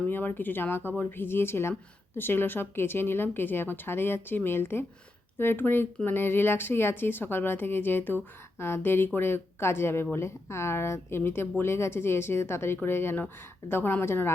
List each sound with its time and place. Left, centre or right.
0.0 s a woman's voice: left